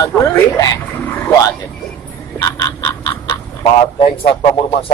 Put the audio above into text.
Wah, Pateng satpam rumah.